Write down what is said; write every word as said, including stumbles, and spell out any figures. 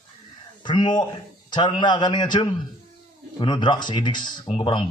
Pringo charangna aganinga chum uno drugs addicts ungbarang.